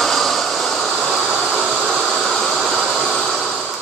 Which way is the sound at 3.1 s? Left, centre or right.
Centre.